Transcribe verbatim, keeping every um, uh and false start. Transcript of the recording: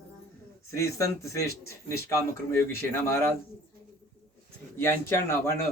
श्री संत श्रेष्ठ निष्काम कर्मयोगी सेना महाराज यांच्या नावानं.